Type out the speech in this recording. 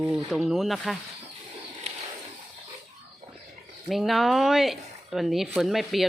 ตรงนู้นนะคะ เมงน้อย วันนี้ฝนไม่เปียก